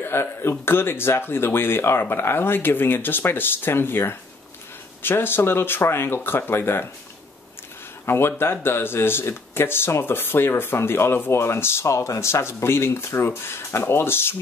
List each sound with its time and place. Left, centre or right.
0.0 s speech: left
8.0 s speech: left